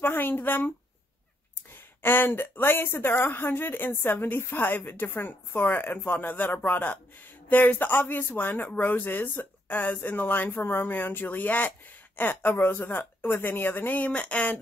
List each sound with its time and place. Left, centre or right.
0.0 s a woman's voice: left
1.7 s a woman's voice: left